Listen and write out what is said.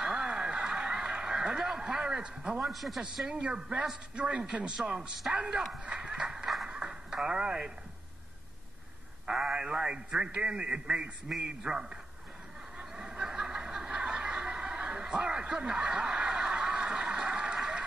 All right. And now, pirates, I want you to sing your best drinking song. Stand up. All right. I like drinking. It makes me drunk. All right, good enough.